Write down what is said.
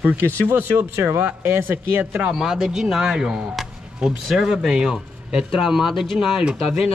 Porque se você observar, essa aqui é tramada de nylon, ó. Observa bem, ó. É tramada de nylon, tá vendo?